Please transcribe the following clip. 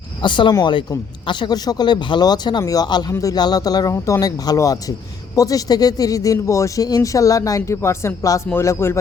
আসসালামু আলাইকুম, আশা করি সকলে ভালো আছেন। আমিও আলহামদুলিল্লাহ আল্লাহ তাআলার রহমতে অনেক ভালো আছি। 25 থেকে 30 দিন বয়সী ইনশাল্লাহ 90% প্লাস মহিলা কোয়েল।